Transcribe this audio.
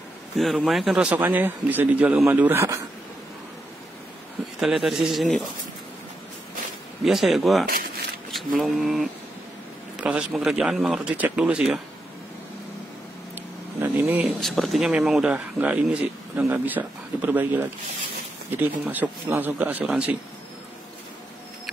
Ya lumayan kan rosokannya ya, bisa dijual ke Madura. Kita lihat dari sisi sini. Biasa ya, gua sebelum proses pengerjaan memang harus dicek dulu sih ya. Dan ini sepertinya memang udah nggak ini sih, udah nggak bisa diperbaiki lagi. Jadi ini masuk langsung ke asuransi.